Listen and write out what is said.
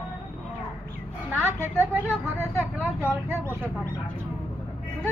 না খেতে পেলে ঘরে এসে এক গ্লাস জল খেয়ে বসে থাকে।